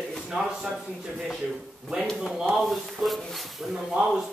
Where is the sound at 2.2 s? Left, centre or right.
Centre.